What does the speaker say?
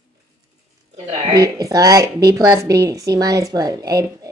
It's all right. It's all right. B plus, B, C minus, what? A.